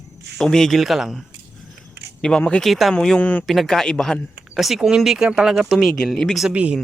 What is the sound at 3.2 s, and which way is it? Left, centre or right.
Speech, left.